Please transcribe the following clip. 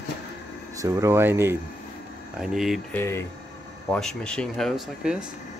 So what do I need? I need a washing machine hose like this.